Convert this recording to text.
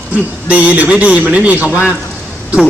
ดีหรือไม่ดีมันไม่มีคำว่า ถูก